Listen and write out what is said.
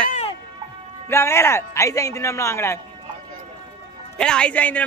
இங்க வாங்களே, ஐஸ் வாங்கி தின்னோம்ல வாங்களே. ஏன்னா ஐஸ் வாங்கி.